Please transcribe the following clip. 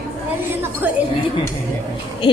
Alien ako, alien.